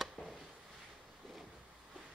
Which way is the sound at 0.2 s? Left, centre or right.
Centre.